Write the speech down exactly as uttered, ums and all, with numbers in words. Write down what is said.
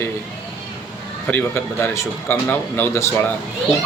ફરી વખત બધાને શુભકામનાઓ. નવ દસવાળા ખૂબ.